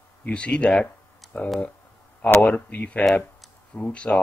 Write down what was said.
You see that our prefab fruits